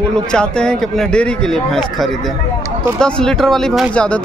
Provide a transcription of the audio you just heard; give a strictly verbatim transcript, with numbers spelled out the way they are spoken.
वो लोग चाहते हैं कि अपने डेयरी के लिए भैंस खरीदें, तो दस लीटर वाली भैंस ज़्यादा।